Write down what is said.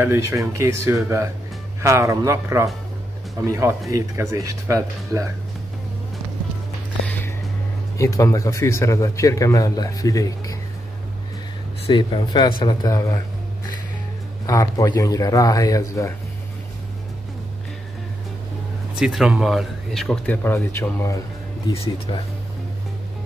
Elő is vagyunk készülve 3 napra, ami 6 étkezést fed le. Itt vannak a fűszerezett csirkemelle filék, szépen felszeletelve, árpagyöngyre ráhelyezve, citrommal és koktélparadicsommal díszítve.